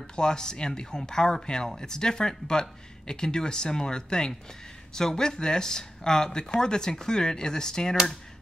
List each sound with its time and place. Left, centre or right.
0.0 s speech: centre